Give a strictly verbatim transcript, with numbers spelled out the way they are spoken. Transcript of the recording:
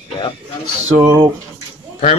Yep. So.